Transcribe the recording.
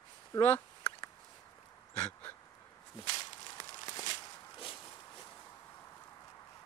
일로와.